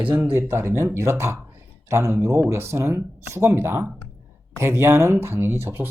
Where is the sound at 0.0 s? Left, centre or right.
Right.